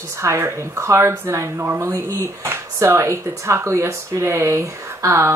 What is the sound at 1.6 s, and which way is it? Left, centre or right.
Speech, right.